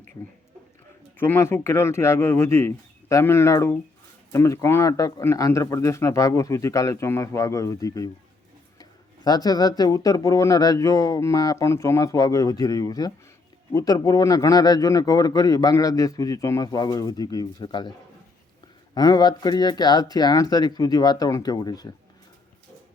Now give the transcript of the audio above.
ચોમાસું કેરળથી આગળ વધી તામિલનાડુ તેમજ કર્ણાટક અને આંધ્રપ્રદેશના ભાગો સુધી કાલે ચોમાસું આગળ વધી ગયું. સાથે સાથે ઉત્તર પૂર્વના રાજ્યોમાં પણ ચોમાસું આગળ વધી રહ્યું છે. ઉત્તર પૂર્વના ઘણા રાજ્યોને કવર કરી બાંગ્લાદેશ સુધી ચોમાસું આગળ વધી ગયું છે કાલે. હવે વાત કરીએ કે આજથી 8 તારીખ સુધી વાતાવરણ કેવું રહેશે.